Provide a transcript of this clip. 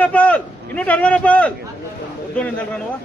రూపాయలు, 260 రూపాయలు. వద్దు నేను నువ్వు.